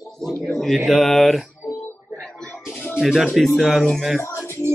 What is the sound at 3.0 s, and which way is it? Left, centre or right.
Speech, centre.